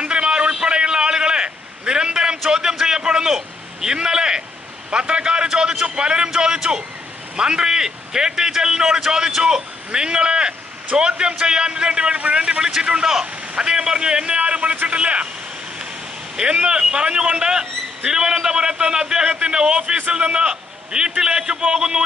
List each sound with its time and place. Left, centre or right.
0.0 s a sound: right
3.3 s vehicle: centre
4.9 s a man's voice: right
16.3 s speech: right